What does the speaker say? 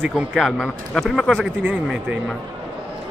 Con calma. La prima cosa che ti viene in mente, Imma?